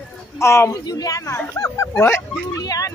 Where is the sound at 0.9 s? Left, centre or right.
Left.